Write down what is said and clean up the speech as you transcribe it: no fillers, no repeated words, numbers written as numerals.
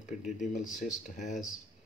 Epididymal cyst has.